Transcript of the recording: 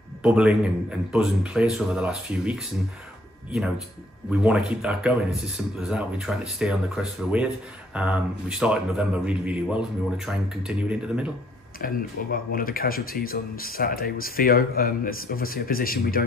Bubbling and buzzing place over the last few weeks, and you know, we want to keep that going. It's as simple as that. We're trying to stay on the crest of a wave. We started November really, really well, and we want to try and continue it into the middle. And well, one of the casualties on Saturday was Theo. It's obviously a position we don't